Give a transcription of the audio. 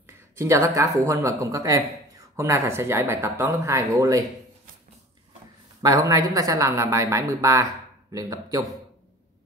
Xin chào tất cả phụ huynh và cùng các em. Hôm nay thầy sẽ giải bài tập toán lớp 2 của Oli. Bài hôm nay chúng ta sẽ làm là bài 73, luyện tập chung.